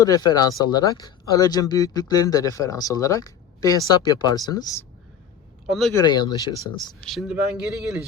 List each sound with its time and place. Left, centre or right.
0.0 s speech: centre
5.6 s speech: centre
5.9 s speech: centre
7.0 s speech: centre